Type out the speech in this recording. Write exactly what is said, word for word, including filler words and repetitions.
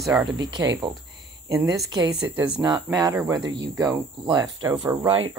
Are to be cabled. In this case, it does not matter whether you go left over right.